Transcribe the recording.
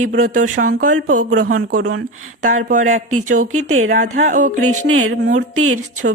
ব্রত সংকল্প গ্রহণ করুন। তারপর একটি চৌকিতে রাধা ও কৃষ্ণের মূর্তির ছবি।